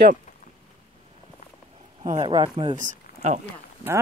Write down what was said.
Jump. Oh, that rock moves. Oh. Yeah.